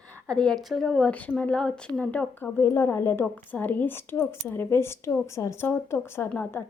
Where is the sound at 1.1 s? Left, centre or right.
Left.